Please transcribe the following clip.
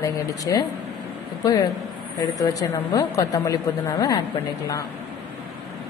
வதங்கிடுச்சு. இப்போ எடுத்து வச்ச நம்ம கொத்தமல்லி புதினாவை ஆட் பண்ணிக்கலாம்.